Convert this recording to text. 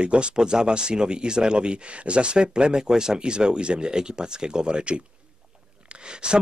Gospod za vas, sinovi Izraelovi, za sve pleme koje sam izveo iz zemlje Egipatske, govoreći: Samo